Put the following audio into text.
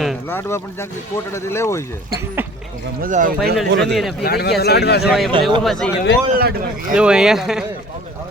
લાડવા પણ ક્યાંક કોટડાથી લેવો છે, મજા આવી. ફાઇનલી જમીને ફ્રી થઈ ગયા છે. જો અહીંયા બધા ઊભા છે હવે. જો અહીંયા.